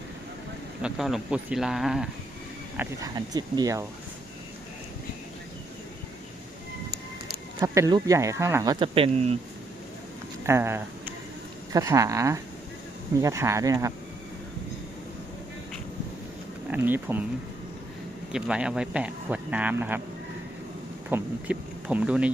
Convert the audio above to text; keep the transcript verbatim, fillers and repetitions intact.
แล้วก็หลวงปู่ศิลา อธิษฐานจิตเดียว ถ้าเป็นรูปใหญ่ข้างหลังก็จะเป็น เอ่อ คาถา มีคาถาด้วยนะครับ อันนี้ผม เก็บไว้เอาไว้แปะขวดน้ำนะครับ ผมที่ผมดูใน